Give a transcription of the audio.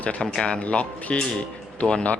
จะทำการล็อกที่ตัวน็อต